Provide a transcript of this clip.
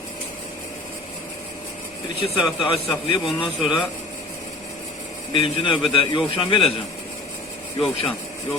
1-2 saatda ac saxlayıb ondan sonra birinci növbədə yovşan verəcəm. Yovşan.